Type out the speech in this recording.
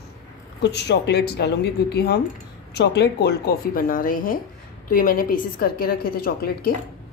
कुछ चॉकलेट्स डालूंगी क्योंकि हम chocolate cold coffee बना रहे हैं। तो ये मैंने पीसेस करके रखे थे चॉकलेट के।